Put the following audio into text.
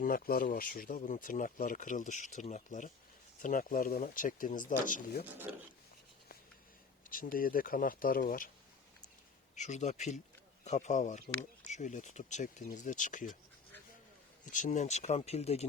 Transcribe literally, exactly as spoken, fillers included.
Tırnakları var şurada. Bunun tırnakları kırıldı, şu tırnakları. Tırnaklardan çektiğinizde açılıyor. İçinde yedek anahtarı var. Şurada pil kapağı var. Bunu şöyle tutup çektiğinizde çıkıyor. İçinden çıkan pil de yine